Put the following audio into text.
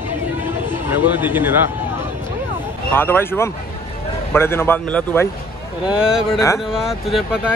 मेरे को तो दिख ही नहीं रहा। हाँ तो भाई शुभम, बड़े दिनों बाद मिला तू भाई। अरे बड़े दिनों बाद, तुझे पता है।